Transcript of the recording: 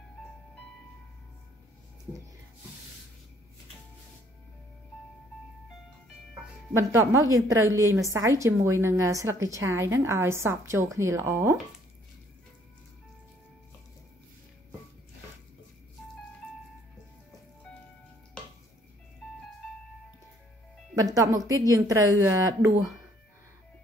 បន្ទាប់មកយើងត្រូវលាយម្សៅជាមួយនឹងស្លឹកគីឆាយហ្នឹងឲ្យសព្វចូលគ្នាល្អ។ បន្ទាប់មកទៀតយើងត្រូវដួស